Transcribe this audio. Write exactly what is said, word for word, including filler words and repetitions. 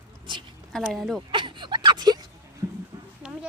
อะไรนะลูก น้องไม่